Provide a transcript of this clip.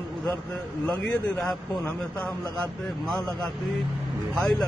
उधर से लगिए नहीं रहा फोन, हमेशा हम लगाते, माँ लगाती, भाई।